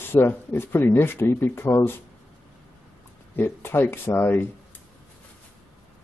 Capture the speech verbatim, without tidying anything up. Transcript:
Uh, it's pretty nifty because it takes a